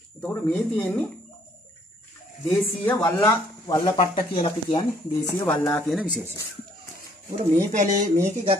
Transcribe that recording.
එතකොට මේ තියෙන්නේ දේශීය වල්ලපට්ට කියලා අපි කියන්නේ දේශීය වල්ලා කියන විශේෂය. එතකොට මේ පැලේ මේකේ.